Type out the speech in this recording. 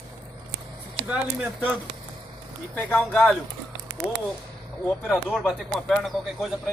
Se estiver alimentando e pegar um galho, ou o operador bater com a perna, qualquer coisa para